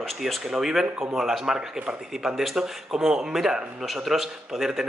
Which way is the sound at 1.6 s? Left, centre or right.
Centre.